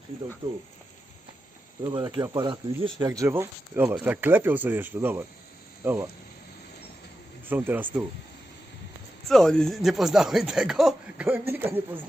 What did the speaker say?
Idą tu. Zobacz, jakie aparaty, widzisz? Jak drzewo? Zobacz, tak klepią sobie jeszcze, zobacz. Zobacz. Są teraz tu. Co, nie poznały tego? Gołębnika nie poznały.